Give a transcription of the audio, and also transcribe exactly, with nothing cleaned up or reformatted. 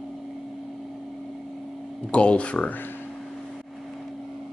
Golfer.